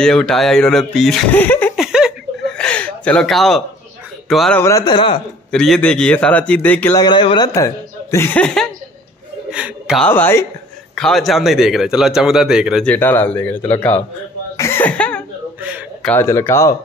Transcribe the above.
ये उठाया इन्होंने पीस। चलो खाओ, तुम्हारा व्रत है ना। फिर ये देखिए, ये सारा चीज देख के लग रहा है व्रत है। खाओ भाई खाओ। अच्छा हम नहीं देख रहे, चलो अच्छा उधर देख रहे, जेठालाल देख रहे, चलो खाओ खाओ, चलो खाओ।